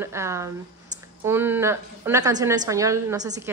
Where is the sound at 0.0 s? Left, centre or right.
Centre.